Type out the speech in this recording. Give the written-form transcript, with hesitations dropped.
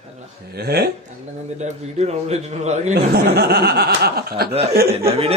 ഏ? അല്ല, ഞാൻ നിന്റെ വീഡിയോ ഡൗൺലോഡ് ചെയ്തിട്ടുണ്ടോ? അതെങ്കിലും. അത് എന്നെ വീഡിയോ.